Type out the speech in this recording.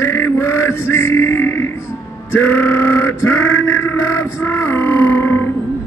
Wayward seas to turning love song.